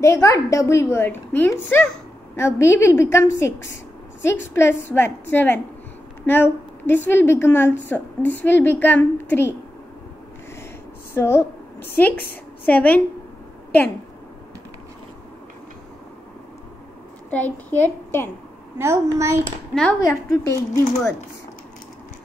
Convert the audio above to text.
They got double word, means now B will become 6. 6 plus 1, 7. Now this will become also, this will become 3. So 6, 7, 10. Right here 10. Now we have to take the words.